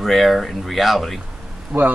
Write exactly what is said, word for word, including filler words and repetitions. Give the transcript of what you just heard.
Rare in reality. Well.